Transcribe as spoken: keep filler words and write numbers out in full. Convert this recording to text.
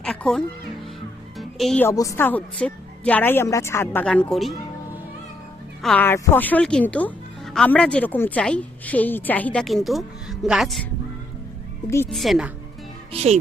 এখন এই অবস্থা হচ্ছে যারাই আমরা ছাদ বাগান করি। আর ফসল কিন্তু আমরা যেরকম চাই সেই চাহিদা কিন্তু গাছ দিচ্ছে না সেই।